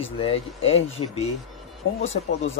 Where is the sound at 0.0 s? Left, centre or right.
Centre.